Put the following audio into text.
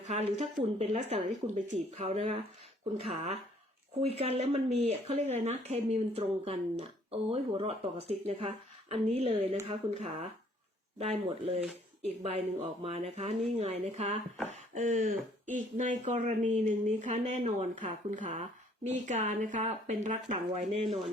คะ หรือถ้าคุณเป็นลักษณะที่คุณไปจีบเขานะคะ คุณขาคุยกันแล้วมันมีเขาเรียกอะไรนะเคมีมันตรงกันนะโอ้ยหัวเราะต่อกระซิกนะคะ อันนี้เลยนะคะ คุณขา ได้หมดเลย อีกใบหนึ่งออกมานะคะ นี่ไงนะคะ เอออีกในกรณีหนึ่งนี้คะแน่นอนค่ะ คุณขามีการนะคะเป็นรักต่างวัยแน่นอน